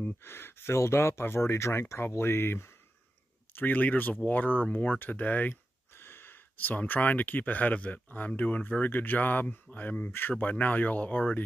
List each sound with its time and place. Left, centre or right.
0.2 s speech: left
3.5 s speech: left
5.9 s speech: left
10.4 s speech: left